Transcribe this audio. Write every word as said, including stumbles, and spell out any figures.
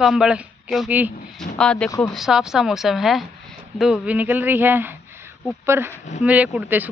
कंबल, क्योंकि आज देखो साफ सा मौसम है, धूप भी निकल रही है। ऊपर मेरे कुर्ते।